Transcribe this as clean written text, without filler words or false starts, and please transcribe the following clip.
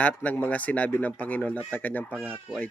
Lahat ng mga sinabi ng Panginoon, lahat ng kanyang pangako ay